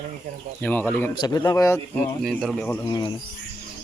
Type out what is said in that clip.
Yung mga kalingap. Saglit lang kuya, interview ko lang yung ano.